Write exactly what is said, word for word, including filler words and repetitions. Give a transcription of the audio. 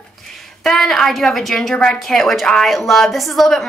Then I do have a gingerbread kit, which I love. This is a little bit